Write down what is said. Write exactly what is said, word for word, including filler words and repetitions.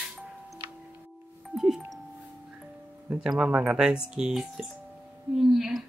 るんちゃんママが大好きって。うん。